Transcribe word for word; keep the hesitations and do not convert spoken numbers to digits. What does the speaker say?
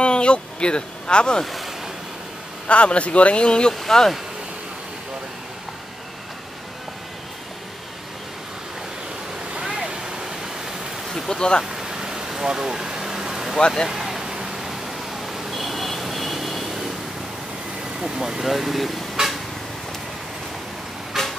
Yuk gitu. Apa? Ah, nasi goreng yung yuk. Ah. Siput lo tak? Waduh. Kuat ya. Uh, madra itu dia.